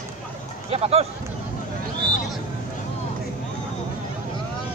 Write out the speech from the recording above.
Ya, bagus.